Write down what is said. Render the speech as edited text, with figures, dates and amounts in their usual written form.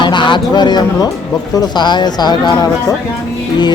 ఆయన ఆధ్వర్యంలో భక్తుల సహాయ సహకారాలతో ఈ